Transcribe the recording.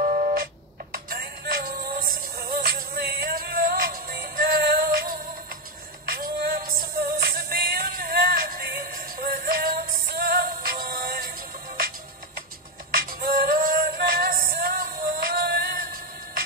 I know supposedly I'm lonely now. No, I'm supposed to be unhappy without someone, but I'm not someone.